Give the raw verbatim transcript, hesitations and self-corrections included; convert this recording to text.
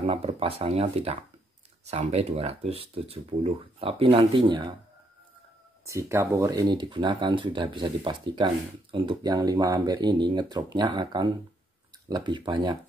Karena perpasangnya tidak sampai dua ratus tujuh puluh. Tapi nantinya jika power ini digunakan sudah bisa dipastikan untuk yang lima ampere ini ngedropnya akan lebih banyak.